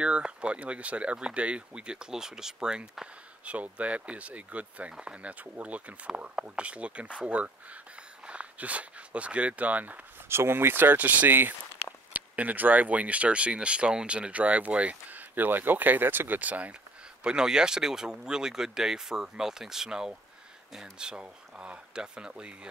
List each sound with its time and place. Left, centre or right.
0.0 s speech: centre
10.2 s speech: right
17.2 s speech: centre